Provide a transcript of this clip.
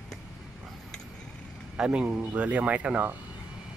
Đấy, mình vừa lia máy theo nó.